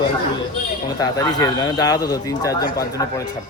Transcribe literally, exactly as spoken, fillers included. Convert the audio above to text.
তোমাকে তাড়াতাড়ি ছেড়ে দেবে, দাঁড়াতো তো তিন চারজন পাঁচজনের পরে ছাড়তো।